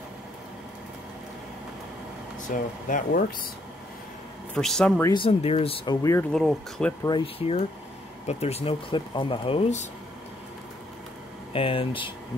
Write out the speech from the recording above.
So that works. For some reason, there's a weird little clip right here, but there's no clip on the hose. And